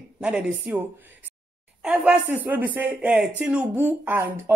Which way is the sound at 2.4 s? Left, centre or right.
Right.